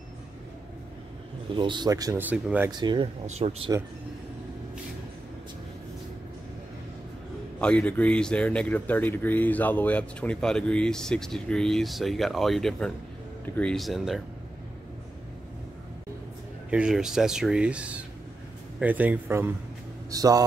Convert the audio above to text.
A little selection of sleeping bags here, all sorts of, all your degrees there, negative 30 degrees all the way up to 25 degrees, 60 degrees. So you got all your different degrees in there. Here's your accessories. Everything from saw.